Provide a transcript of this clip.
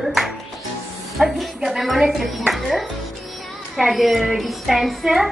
Okay, kat mana saya ada printer. Saya ada dispenser.